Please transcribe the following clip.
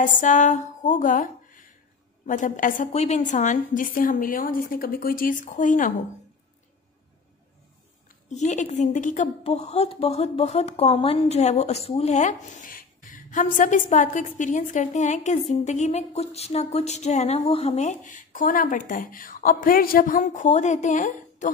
ऐसा होगा, मतलब ऐसा कोई भी इंसान जिससे हम मिले हों जिसने कभी कोई चीज़ खोई ना हो। ये एक ज़िंदगी का बहुत बहुत बहुत कॉमन जो है वो असूल है। हम सब इस बात को एक्सपीरियंस करते हैं कि ज़िंदगी में कुछ ना कुछ जो है ना वो हमें खोना पड़ता है, और फिर जब हम खो देते हैं तो।